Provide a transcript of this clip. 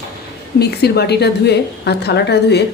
মিক্সির বাটিটা ধুয়ে আর থালাটা ধুয়ে।